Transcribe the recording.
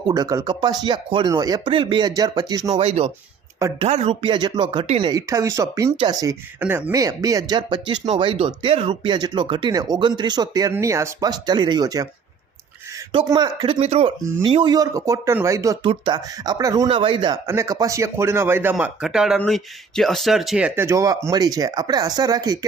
ડકલ કપાસિયા ખોળનો April 2025નો વાયદો 18 રૂપિયા જેટલો ઘટીને 2885 અને મે 2025નો વાયદો 13 રૂપિયા જેટલો ઘટીને 2913ની આસપાસ ચાલી રહ્યો છે. ટૂંકમાં ખેડૂત મિત્રો, New York cotton વાયદો તૂટતા આપણા રૂના વાયદા અને કપાસિયા ખોળના વાયદામાં ઘટાડાની જે અસર છે તે જોવા મળી છે. આપણે આશા રાખી કે.